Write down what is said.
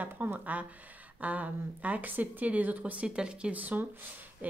Apprendre à accepter les autres aussi tels qu'ils sont.